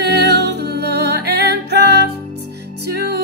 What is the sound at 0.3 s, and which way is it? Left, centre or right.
Music, right.